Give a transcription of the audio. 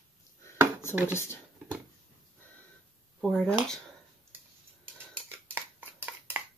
So we'll just pour it out.